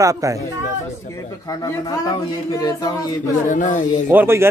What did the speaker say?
आपका है? यहीं पे खाना बनाता हूँ, यहीं पे रहता हूँ, यहीं पे रहना है। और कोई घर?